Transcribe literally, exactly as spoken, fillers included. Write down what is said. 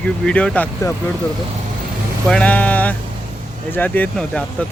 Video टाकतो, upload करतो, पण अं, याच्या आधी येत नव्हते. आत्ता.